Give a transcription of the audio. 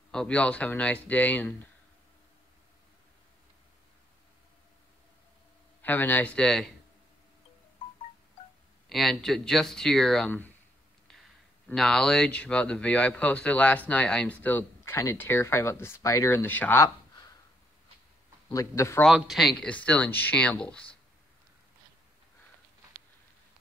Hope you all have a nice day and have a nice day. And just to your knowledge about the video I posted last night, I am still kind of terrified about the spider in the shop. Like, the frog tank is still in shambles.